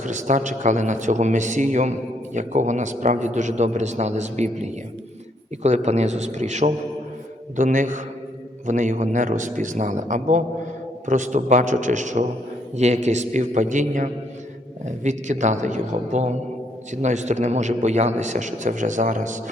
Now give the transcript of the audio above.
Христа, чекали на цього Месію, якого насправді дуже добре знали з Біблії. І коли Пан Ісус прийшов до них, вони його не розпізнали або просто бачачи, що є якесь співпадіння, відкидали його, бо з одної сторони, може, боялися, що це вже зараз.